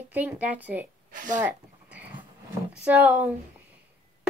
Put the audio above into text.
Think that's it. But, so.